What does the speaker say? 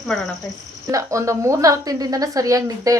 ಮಾಡೋಣ ಫ್ರೆಂಡ್ಸ್. ಇಲ್ಲ, ಒಂದು 3-4 ದಿನದಿಂದನೇ ಸರಿಯಾಗಿ ನಿದ್ದೆ.